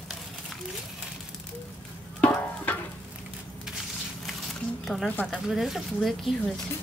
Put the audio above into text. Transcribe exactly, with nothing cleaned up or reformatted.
তলার পাতাগুলো দেখছো পুড়ে কি হয়েছে।